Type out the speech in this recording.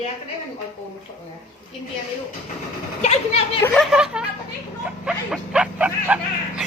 กินเบียร์ไหมลูก ยายเนี่ย